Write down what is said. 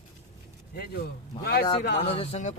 এই যে জয় শ্রীরাম। মানুষের সঙ্গে।